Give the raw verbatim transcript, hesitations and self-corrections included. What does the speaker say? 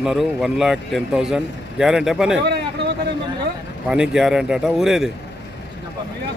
ఉన్నారు. One lakh ten thousand guarantee పని పని గ్యారంటీ అట. ఊరేది?